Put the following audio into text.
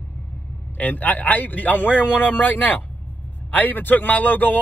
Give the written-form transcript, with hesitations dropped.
And I'm wearing one of them right now. I even took my logo